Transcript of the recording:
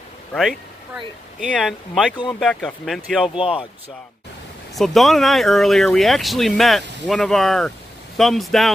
Right? Right. And Michael and Becca from NTL Vlogs. So Dawn and I earlier, we actually met one of our thumbs down.